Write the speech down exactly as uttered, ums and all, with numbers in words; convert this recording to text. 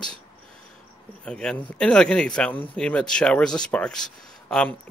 Again, and like any fountain, you emit showers of sparks. Um,